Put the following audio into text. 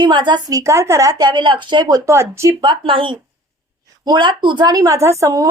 माझा स्वीकार करा. त्यावेळेला अक्षय बोलतो, अजिबात नाही, मुळात तुझा आणि माझा संबंध.